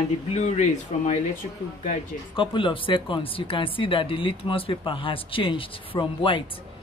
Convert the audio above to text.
And the blue rays from our electrical gadget. Couple of seconds, you can see that the litmus paper has changed from white.